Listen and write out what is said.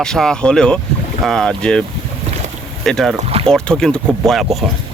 ভাষা হলেও যে এটার অর্থ কিন্তু খুব ভয়াবহ।